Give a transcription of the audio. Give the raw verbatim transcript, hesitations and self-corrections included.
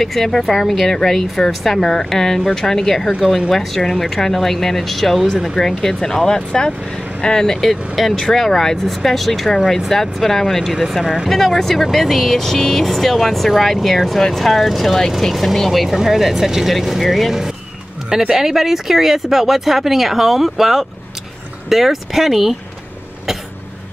Fixing up her farm and get it ready for summer, and we're trying to get her going Western, and we're trying to like manage shows and the grandkids and all that stuff, and it and trail rides, especially trail rides. That's what I want to do this summer. Even though we're super busy, she still wants to ride here, so it's hard to like take something away from her that's such a good experience. And if anybody's curious about what's happening at home, well, there's Penny.